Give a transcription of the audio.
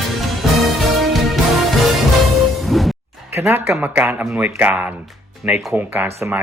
คณะกรรมการอำนวยการในโครงการสมา